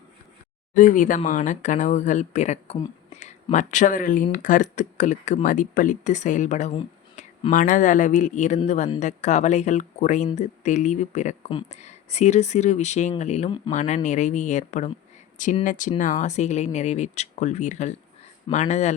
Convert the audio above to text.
புதுவிதமான கனவுகள் பிறக்கும். மற்றவர்களின் கருத்துக்களுக்கு மதிப்பளித்து செயல்படவும். மனதளவில் இருந்து வந்த கவலைகள் குறைந்து தெளிவு பிறக்கும். சிறு சிறு விஷயங்களிலும் மன நிறைவு ஏற்படும். சின்ன சின்ன ஆசைகளை நிறைவேற்றிக் கொள்வீர்கள். மனதளவில்.